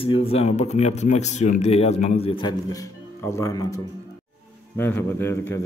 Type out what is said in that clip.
Yıldızlama bakımı yaptırmak istiyorum diye yazmanız yeterlidir. Allah'a emanet olun. Merhaba değerli kardeşlerim.